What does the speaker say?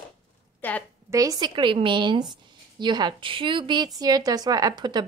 That basically means you have two beads here. That's why I put the